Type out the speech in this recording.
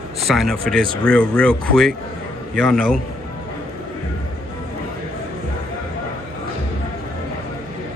Sign up for this real, real quick. Y'all know.